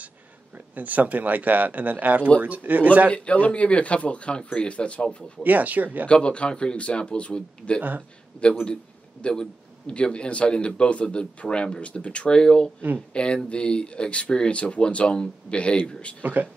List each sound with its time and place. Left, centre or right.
0.7 s a man's voice: right
3.1 s a man's voice: left
5.4 s a man's voice: right
6.0 s a man's voice: left
16.2 s a man's voice: right